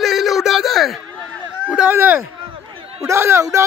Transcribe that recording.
இல்லை, விடாதே விடாதே விடாதே விடாதே.